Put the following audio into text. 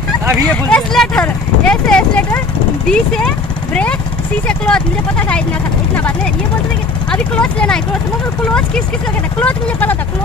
अभी ये भूल। एसलेटर, ए से एसलेटर, बी से ब्रेक, सी से क्लच। मुझे पता था इतना बात नहीं। ये बोलते थे कि अभी क्लच लेना है, क्लच। मतलब क्लच किस किस को कहते हैं? क्लच मुझे पता था।